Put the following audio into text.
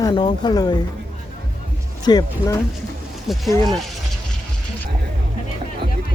น้องเขาเลย เจ็บนะ เมื่อกี้น่ะ